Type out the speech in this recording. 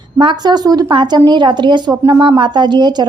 માગસર સુદ પાંચમની રાત્રિએ સ્વપ્નમાં માતાજીએ.